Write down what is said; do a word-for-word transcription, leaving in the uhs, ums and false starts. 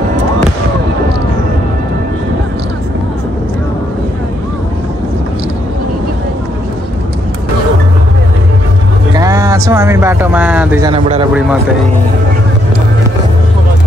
कहाँ छौँ हामी बाटोमा, दुईजना बुढा र बुढी मात्रै।